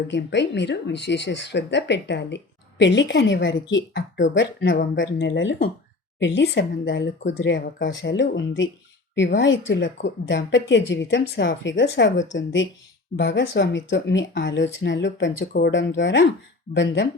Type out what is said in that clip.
ఆరోగ్యంపై మీరు విశేష శ్రద్ధ పెట్టాలి. పెళ్లి కాని వారికి అక్టోబర్, నవంబర్ నెలలో పెళ్లి సంబంధాలు కుదిరే అవకాశాలు ఉంది. వివాహితులకు దాంపత్య జీవితం సాఫీగా సాగుతుంది. భాగస్వామితో మీ ఆలోచనలు పంచుకోవడం ద్వారా బంధం.